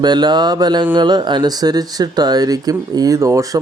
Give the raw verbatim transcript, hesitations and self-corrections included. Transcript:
ബലാബലങ്ങൾ അനുസരിച്ചിട്ടായിരിക്കും ഈ ദോഷം.